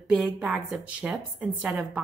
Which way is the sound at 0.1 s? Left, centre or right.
Centre.